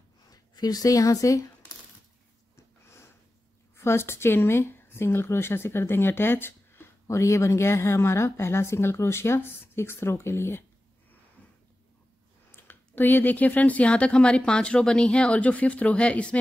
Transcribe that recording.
फिर से यहाँ से फर्स्ट चेन में सिंगल क्रोशिया से कर देंगे अटैच और ये बन गया है हमारा पहला सिंगल क्रोशिया 6th रो के लिए। तो ये देखिए फ्रेंड्स, यहाँ तक हमारी 5 रो बनी है और जो 5th रो है इसमें।